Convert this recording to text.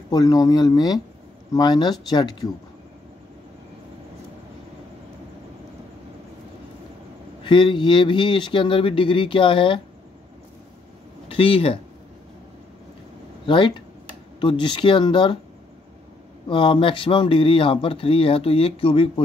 Polynomial में minus Z cube. फिर ये भी इसके अंदर भी डिग्री क्या है, 3 है, राइट। तो जिसके अंदर मैक्सिमम डिग्री यहाँ पर 3 है तो ये क्यूबिक।